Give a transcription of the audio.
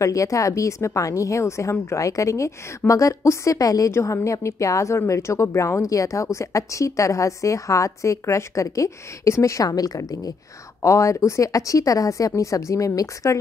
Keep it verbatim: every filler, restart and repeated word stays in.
कर लिया था। अभी इसमें पानी है, उसे हम ड्राई करेंगे। मगर उससे पहले जो हमने अपनी प्याज और मिर्चों को ब्राउन किया था उसे अच्छी तरह से हाथ से क्रश करके इसमें शामिल कर देंगे और उसे अच्छी तरह से अपनी सब्ज़ी में मिक्स कर।